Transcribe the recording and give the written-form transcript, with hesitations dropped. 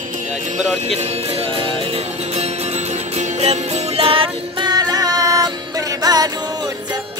Ya, Jember Orchid. Ya, ini. Rembulan malam berbalut.